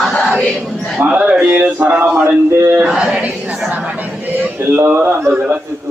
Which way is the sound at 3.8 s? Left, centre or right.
Right.